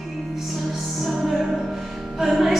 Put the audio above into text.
Of summer by my